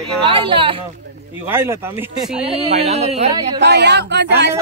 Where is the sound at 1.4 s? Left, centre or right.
Centre.